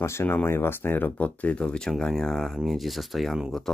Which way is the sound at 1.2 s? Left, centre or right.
Left.